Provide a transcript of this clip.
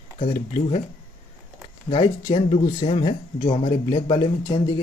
Colour blue है। Guys chain बिल्कुल same है जो हमारे ब्लैक वाले में चेन दी गई।